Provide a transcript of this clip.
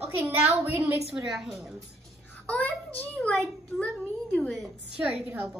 Okay, now we're gonna mix with our hands. OMG, why let me do it? Sure, you can help.